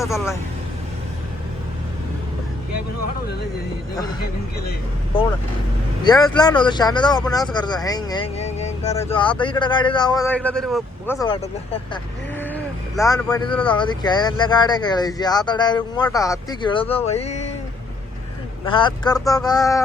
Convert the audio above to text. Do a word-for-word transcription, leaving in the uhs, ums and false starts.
चाललाय. कॅबिन वाढवलेलं आहे, डबल कॅबिन केलंय. पाहू ना, ज्यावेळेस लहान होतो श्यामे जाऊ आपण असं करायचो, hang hang hang hang करायचो. आता इकडे गाडीचा आवाज ऐकला तरी कसं वाटत. लहानपणी तुला सांगतो, खेळण्यातल्या गाड्या खेळायची, आता डायरेक्ट मोठा हत्ती खेळतो भाई. नाद करतो का?